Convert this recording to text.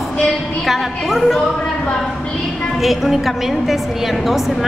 Cada turno únicamente serían 2 semanas.